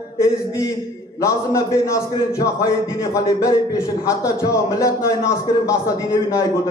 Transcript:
Êzdî lazim e bê naskirin ça xweyê dînê xwe lê berê pêşin heta çawa milet nayê naskirin behsa dînê wî nayê gotin.